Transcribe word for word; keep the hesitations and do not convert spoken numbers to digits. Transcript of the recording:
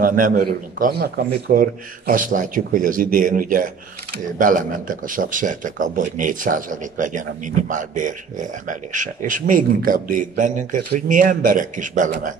Nem örülünk annak, amikor azt látjuk, hogy az idén ugye belementek a szakszervezetek abba, hogy négy százalék legyen a minimálbér emelése. És még inkább dühít bennünket, hogy mi emberek is belementünk.